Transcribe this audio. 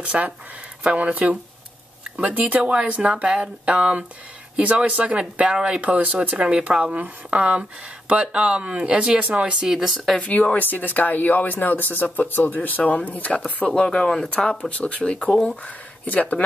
That if I wanted to. But detail-wise, not bad. He's always stuck in a battle-ready pose, so it's going to be a problem. But as you guys can always see, this, if you always see this guy, you always know this is a foot soldier. So he's got the foot logo on the top, which looks really cool. He's got the